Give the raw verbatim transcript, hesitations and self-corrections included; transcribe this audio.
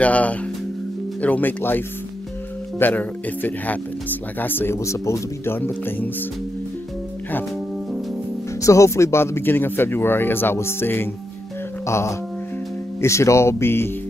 Uh, it'll make life better if it happens. Like I say, it was supposed to be done, but things happen. So hopefully by the beginning of February, as I was saying, uh, it should all be